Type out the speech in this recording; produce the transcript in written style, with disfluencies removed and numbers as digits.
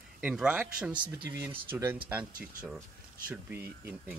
Interactions between student and teacher should be in English.